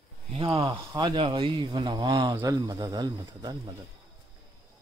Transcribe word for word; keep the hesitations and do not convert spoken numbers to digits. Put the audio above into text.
या ख्वाजा गरीब नवाज अल मदद अल मदद अल मदद।